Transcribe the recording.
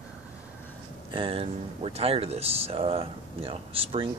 And we're tired of this. Spring.